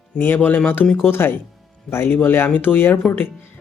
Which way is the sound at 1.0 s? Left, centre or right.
Left.